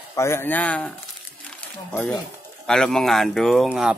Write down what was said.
Kayaknya kayak kalau mengandung.